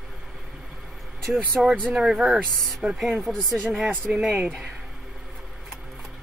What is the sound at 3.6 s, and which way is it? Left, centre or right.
Speech, centre.